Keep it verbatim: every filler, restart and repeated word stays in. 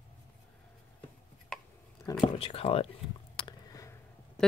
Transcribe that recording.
I don't know what you call it.